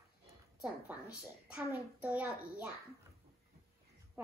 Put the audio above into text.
正方形，它们都要一样。